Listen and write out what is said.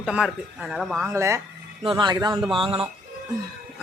கூட்டமாக இருக்குது, அதனால் வாங்கலை. இன்னொரு நாளைக்கு தான் வந்து வாங்கணும்.